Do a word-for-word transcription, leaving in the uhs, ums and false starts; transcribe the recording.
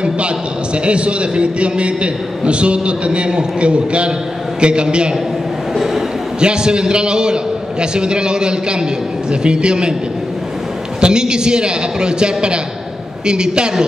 Pato. O sea, eso definitivamente nosotros tenemos que buscar que cambiar. Ya se vendrá la hora, ya se vendrá la hora del cambio, definitivamente. También quisiera aprovechar para invitarlos.